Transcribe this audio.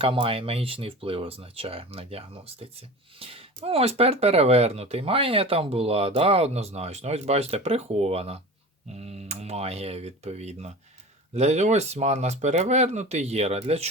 Має магічний вплив означає на діагностиці. Ну, ось перт перевернутий. Магія там була, да, однозначно. Ось бачите, прихована магія, відповідно. Для ось Маннас перевернутий, Єра. Для